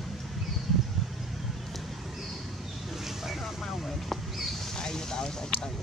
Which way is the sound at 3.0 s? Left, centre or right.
Centre.